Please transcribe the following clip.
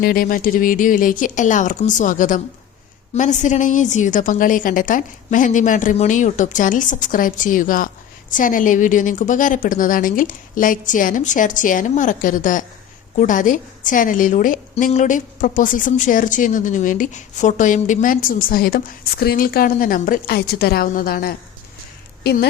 യുടെ മറ്റൊരു വീഡിയോയിലേക്ക് എല്ലാവർക്കും സ്വാഗതം. മനസ്സിലിണങ്ങിയ ജീവിത പങ്കാളിയെ കണ്ടെത്താൻ mehndi matrimony YouTube channel subscribe ചെയ്യുക. ചാനലിലെ വീഡിയോ നിങ്ങൾക്ക് ഉപകാരപ്പെടുന്നതാണെങ്കിൽ ലൈക്ക് ചെയ്യാനും ഷെയർ ചെയ്യാനും മറക്കരുത്. കൂടാതെ ചാനലിലൂടെ നിങ്ങളുടെ പ്രപ്പോസൽസും ഷെയർ ചെയ്യുന്നതിനു വേണ്ടി ഫോട്ടോയും ഡിമാൻഡ്സും സഹിതം സ്ക്രീനിൽ കാണുന്ന നമ്പറിൽ അയച്ചു തരാവുന്നതാണ്. ഇന്ന്